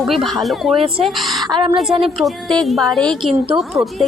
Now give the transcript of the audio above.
খুবই ভালো করেছে। আর আমরা জানি প্রত্যেকবারেই কিন্তু প্রত্যেক।